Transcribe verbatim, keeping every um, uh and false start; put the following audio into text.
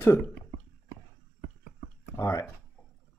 T. All right.